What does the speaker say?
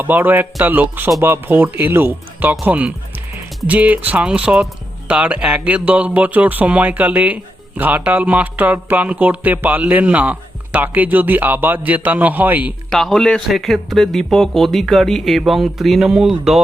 আবারও একটা লোকসভা ভোট এলো, তখন যে সাংসদ তার আগের 10 বছর সময়কালে ঘাটাল মাস্টার প্ল্যান করতে পারলেন না, তাকে যদি আবার জেতানো হয়, তাহলে সেক্ষেত্রে দীপক অধিকারী এবং তৃণমূল দল।